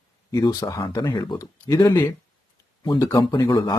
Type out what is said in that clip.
ಇದು ಸಹ ಅಂತಾನೆ ಹೇಳ್ಬೋದು. ಇದರಲ್ಲಿ ಒಂದು ಕಂಪನಿಗಳು.